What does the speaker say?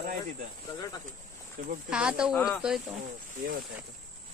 हा, तो उडतोय तो. हे होत.